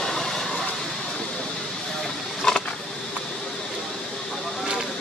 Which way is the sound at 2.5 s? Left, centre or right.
Centre.